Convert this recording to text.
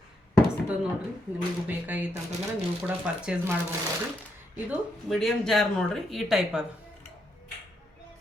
ಮಸ್ತ್ ನೋಡ್ರಿ. ನಿಮಗೂ ಬೇಕಾಗಿತ್ತು ಅಂತಂದ್ರೆ ನೀವು ಕೂಡ ಪರ್ಚೇಸ್ ಮಾಡ್ಬೋದು ನೋಡ್ರಿ. ಇದು ಮೀಡಿಯಮ್ ಜಾರ್ ನೋಡ್ರಿ, ಈ ಟೈಪ್ ಅದು.